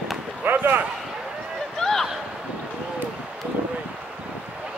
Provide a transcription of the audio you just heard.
Well done.